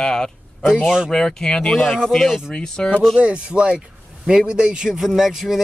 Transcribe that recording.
Or more rare candy, like field research. How about this? Like, maybe they should, for the next